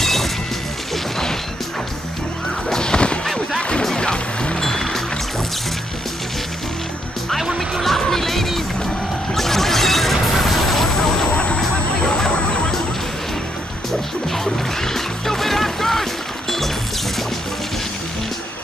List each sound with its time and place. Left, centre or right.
0.0 s music: centre
2.7 s a sound: centre
4.0 s music: left
4.6 s music: centre
7.8 s music: centre
11.2 s a sound: left
14.3 s music: centre